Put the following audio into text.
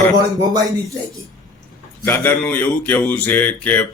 ગોબાઈ નહીં જાય. દાદાનું એવું કહેવું છે કે.